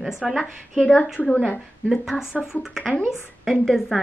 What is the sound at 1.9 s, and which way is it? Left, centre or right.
Speech, centre.